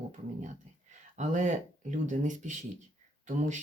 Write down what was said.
Поміняти. Але, люди, не спішіть, тому що.